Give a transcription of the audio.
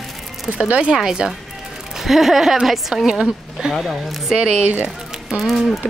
Custa R$ 2, ó. Vai sonhando. Cada uma. Cereja. Muito